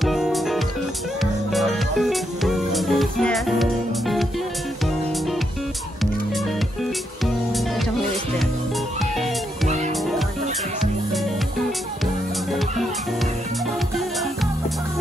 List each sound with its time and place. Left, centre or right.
0.0 s music: centre